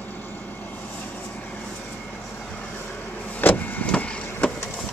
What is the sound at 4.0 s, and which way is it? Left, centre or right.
Vehicle, left.